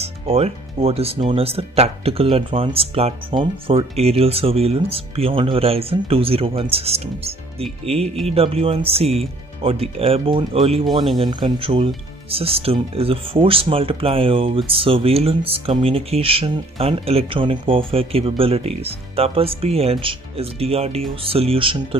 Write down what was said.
or what is known as the Tactical Advanced Platform for Aerial Surveillance Beyond Horizon 201 systems. The AEW&C, or the Airborne Early Warning and Control System, is a force multiplier with surveillance, communication, and electronic warfare capabilities. Tapas BH is DRDO's solution to